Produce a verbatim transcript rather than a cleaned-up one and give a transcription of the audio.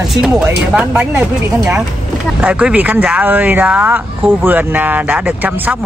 Xí muội bán bánh này quý vị khán giả. Đây, quý vị khán giả ơi, đó, khu vườn đã được chăm sóc.